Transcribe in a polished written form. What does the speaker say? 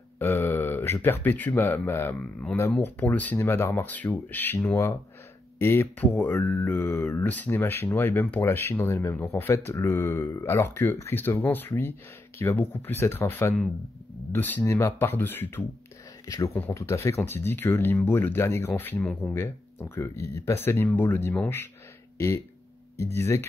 Je perpétue mon amour pour le cinéma d'arts martiaux chinois et pour le cinéma chinois et même pour la Chine en elle-même. Donc en fait, alors que Christophe Gans, lui, qui va beaucoup plus être un fan de cinéma par-dessus tout, et je le comprends tout à fait quand il dit que Limbo est le dernier grand film hongkongais. Donc il passait Limbo le dimanche et il disait que